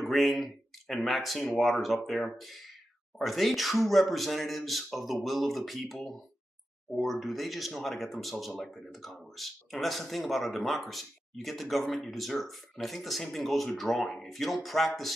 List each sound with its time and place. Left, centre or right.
0.0 s speech: centre